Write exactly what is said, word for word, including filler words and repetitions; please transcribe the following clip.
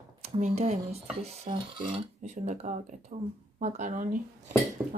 მინდა იმისთვის, რა ქვია, ის უნდა გააკეთო მაკარონი.